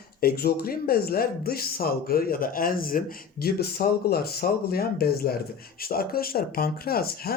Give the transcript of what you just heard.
Egzokrin bezler dış salgı ya da enzim gibi salgılar salgılayan bezlerdi. İşte arkadaşlar pankreas hem